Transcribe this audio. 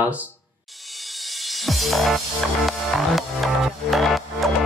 House.